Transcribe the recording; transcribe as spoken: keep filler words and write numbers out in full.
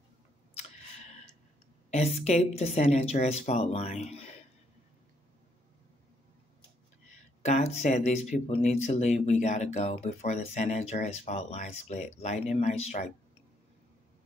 Escape the San Andreas fault line. God said these people need to leave. We gotta go before the San Andreas fault line split. Lightning might strike.